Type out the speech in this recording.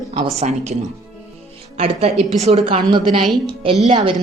അവസാനിക്കുന്നു. അടുത്ത എപ്പിസോഡ് കാണുന്നതിനായി എല്ലാവരും.